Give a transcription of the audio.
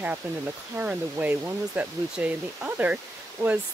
Happened in the car on the way. One was that blue jay and the other was